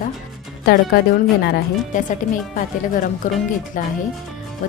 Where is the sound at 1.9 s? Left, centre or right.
Left.